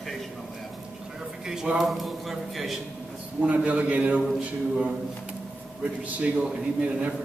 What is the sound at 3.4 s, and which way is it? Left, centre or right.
Speech, right.